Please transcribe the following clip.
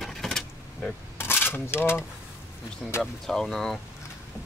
There comes off. I'm just gonna grab the towel now.